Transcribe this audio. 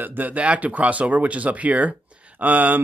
The active crossover, which is up here.